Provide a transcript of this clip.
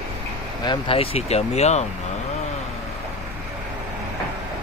Em thấy xe chở mía không? Đó.